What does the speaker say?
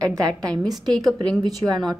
At that time is take up ring which you are not.